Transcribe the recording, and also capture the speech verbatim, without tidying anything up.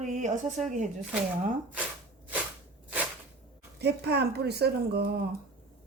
어서썰기 해주세요. 대파 한 뿌리 썰은 거.